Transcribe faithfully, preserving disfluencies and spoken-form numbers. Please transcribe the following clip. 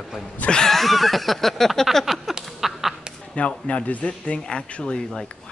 Now, now, does that thing actually, like,